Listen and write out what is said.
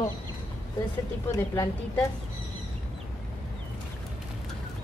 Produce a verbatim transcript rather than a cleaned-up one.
Todo este tipo de plantitas.